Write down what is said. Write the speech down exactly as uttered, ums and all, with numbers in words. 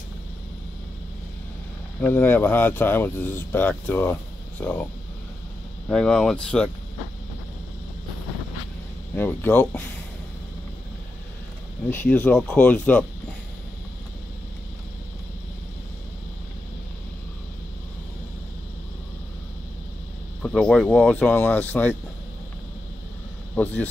The only thing I have a hard time with is this back door. So, hang on one sec. There we go. There she is, all closed up. Put the white walls on last night. Those are just